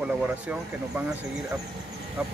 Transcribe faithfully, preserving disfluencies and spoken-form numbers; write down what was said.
Colaboración, que nos van a seguir apoyando.